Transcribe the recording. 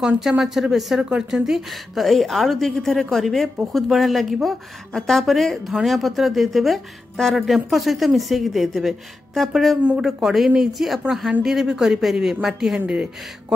କଞ୍ଚା ମାଛର ବେସର କରିଛନ୍ତି, ତ ଏଇ ଆଳୁ ଦେଇକି ଥରେ କରିବେ, ବହୁତ ବଢ଼ିଆ ଲାଗିବ। ଆଉ ତାପରେ ଧନିଆ ପତ୍ର ଦେଇଦେବେ, ତାର ଡେମ୍ଫ ସହିତ ମିଶେଇକି ଦେଇଦେବେ। ତାପରେ ମୁଁ ଗୋଟେ କଡ଼େଇ ନେଇଛି, ଆପଣ ହାଣ୍ଡିରେ ବି କରିପାରିବେ, ମାଟି ହାଣ୍ଡିରେ।